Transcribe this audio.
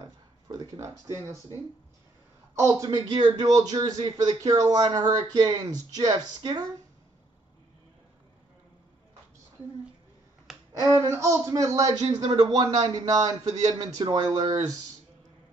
For the Canucks, Daniel Sedin. Ultimate Gear dual jersey for the Carolina Hurricanes, Jeff Skinner. And an Ultimate Legends number to 199 for the Edmonton Oilers,